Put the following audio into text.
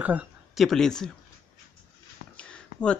Теплицы. Вот.